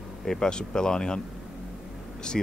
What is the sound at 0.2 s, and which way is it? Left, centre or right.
Speech, centre.